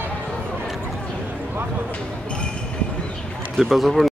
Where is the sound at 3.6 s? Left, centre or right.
Centre.